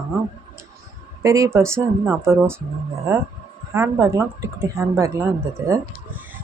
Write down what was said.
பெரிய பர்ஸு வந்து 40 ரூபா சொன்னாங்க. ஹேண்ட்பேக்லாம் குட்டி குட்டி ஹேண்ட்பேக்லாம் இருந்தது.